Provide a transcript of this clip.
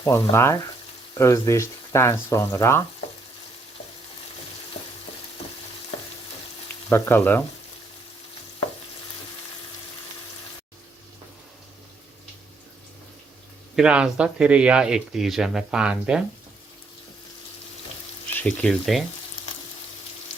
Onlar özleştikten sonra bakalım. Biraz da tereyağı ekleyeceğim efendim. Şu şekilde.